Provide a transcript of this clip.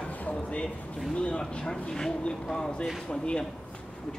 Colours there, some really nice chunky warbly piles there. This one here, which